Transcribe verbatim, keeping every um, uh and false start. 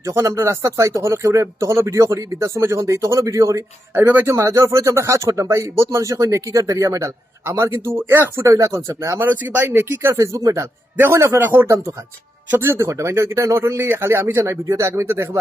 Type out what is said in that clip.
যখন আমরা রাস্তাত পাই তখনও কেউ তখনও ভিডিও করি, বৃদ্ধাশ্রমে যখন দিই তখনও ভিডিও করি। আর এইভাবে একজন মারা যাওয়ার পরে যে আমরা কাজ করতাম ভাই, বহুত মানুষে কয় নেকি কার দরিয়া মেডাল, আমার কিন্তু এক ফুটা হইলা কনসেপ্ট নাই। আমার হচ্ছে কি ভাই, নেকি কার ফেসবুক মেডাল। দেখুন আপনারা করতাম তো কাজ সত্যি সত্যি করতাম। এটা not only খালি আমি জানাই, ভিডিওতে আগামীতে দেখবা।